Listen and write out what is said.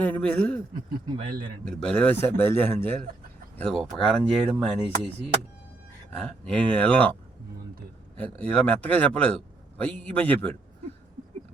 మీరు బయలుదేరండి. మీరు బయలుదేరండి సార్, ఏదో ఉపకారం చేయడం మానేసేసి నేను వెళ్ళను. అంతే. ఇలా మెత్తగా చెప్పలేదు, రయ్యమని చెప్పాడు.